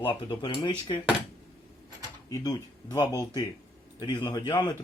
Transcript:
Лапи до перемички. Ідуть два болти різного діаметру.